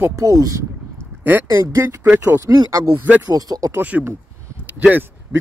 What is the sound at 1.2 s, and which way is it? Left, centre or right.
Speech, right.